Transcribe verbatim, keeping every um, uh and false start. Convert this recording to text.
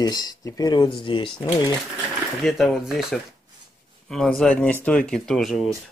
Здесь, теперь вот здесь. Ну и где-то вот здесь вот на задней стойке тоже вот.